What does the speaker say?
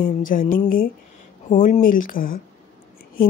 हम जानेंगे whole milk का।